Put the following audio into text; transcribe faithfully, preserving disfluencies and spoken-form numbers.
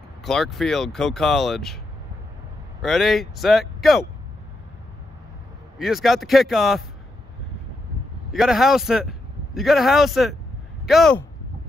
Clark Field, Coe College. Ready, set, go. You just got the kickoff. You gotta house it. You gotta house it. Go.